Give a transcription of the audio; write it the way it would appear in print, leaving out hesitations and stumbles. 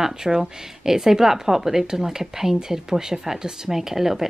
Natural. It's a black pot, but they've done like a painted brush effect just to make it a little bit